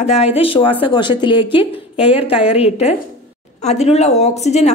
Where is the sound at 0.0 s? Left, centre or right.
Left.